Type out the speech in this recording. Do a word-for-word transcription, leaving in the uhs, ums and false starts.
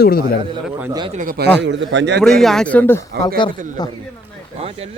കൊടുക്കത്തില്ലായിരുന്നു. പഞ്ചായത്തിലൊക്കെ പരാതി കൊടുത്ത് പഞ്ചായത്ത് ഇവിടെ ഈ ആക്സിഡന്റ് ആൾക്കാർ ആ.